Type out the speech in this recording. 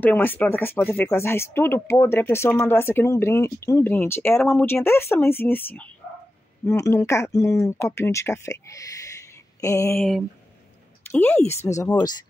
Comprei umas plantas que as plantas veio com as raízes tudo podre. A pessoa mandou essa aqui num brinde. Era uma mudinha dessa mãezinha assim, ó. Num copinho de café. E é isso, meus amores.